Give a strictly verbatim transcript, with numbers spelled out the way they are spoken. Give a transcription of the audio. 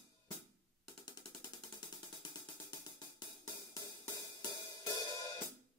(no speech)